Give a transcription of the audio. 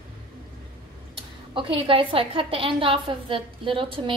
Okay, you guys, so I cut the end off of the little tomato.